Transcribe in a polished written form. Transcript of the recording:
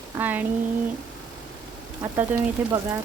आणि आता तुम्ही इथे बघा.